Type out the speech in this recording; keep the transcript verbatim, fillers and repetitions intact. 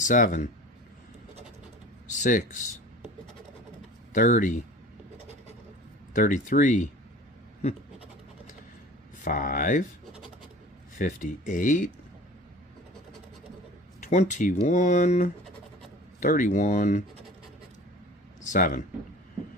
Seven, six, thirty, thirty-three, five, fifty-eight, twenty-one, thirty-one, seven.